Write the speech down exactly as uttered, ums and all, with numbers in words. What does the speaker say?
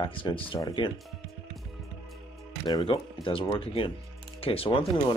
It's going to start again. There we go. It doesn't work again. Okay, so one thing I want